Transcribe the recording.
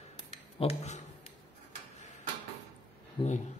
Оп. Ну и.